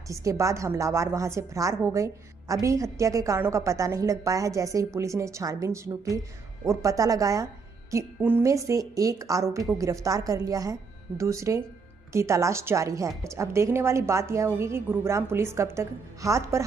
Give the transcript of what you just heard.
जिसके बाद हमलावर वहां से फरार हो गए। अभी हत्या के कारणों का पता नहीं लग पाया है। जैसे ही पुलिस ने छानबीन शुरू की और पता लगाया कि उनमें से एक आरोपी को गिरफ्तार कर लिया है, दूसरे की तलाश जारी है। अब देखने वाली बात यह होगी कि गुरुग्राम पुलिस कब तक हाथ पर।